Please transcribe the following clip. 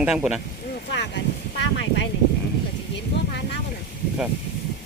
ทางพุ่นนะ เออฝากกันป้าใหม่ไปนี่ก็สิเห็นตัวผ่านมาบ่น่ะ ครับ